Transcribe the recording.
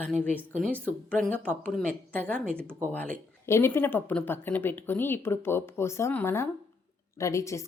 కానీ వేసుకుని శుభ్రంగా పప్పును మెత్తగా మెదుపుకోవాలి. ఎనిపిన పప్పును పక్కన పెట్టుకొని ఇప్పుడు పోపు కోసం మనం రెడీ.